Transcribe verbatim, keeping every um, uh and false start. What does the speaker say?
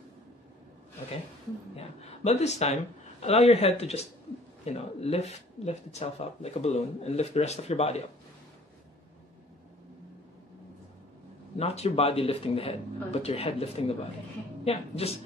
Okay? Yeah. But this time, allow your head to just, you know, lift, lift itself up like a balloon and lift the rest of your body up. Not your body lifting the head, but your head lifting the body. Yeah, just.